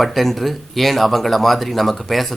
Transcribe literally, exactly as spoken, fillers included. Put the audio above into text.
பட்டென்று ஏன் அவங்கள மாதிரி நமக்கு பேச.